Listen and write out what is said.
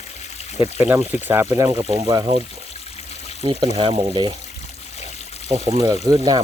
เฮ็ดไปนำศึกษาไปนำครับผมว่าเฮา มีปัญหาหม่องใด ของผมเนี่ยก็คือน้ำ